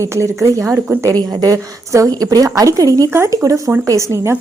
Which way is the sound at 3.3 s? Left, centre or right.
Right.